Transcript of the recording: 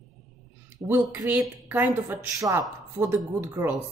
will create kind of a trap for the good girls.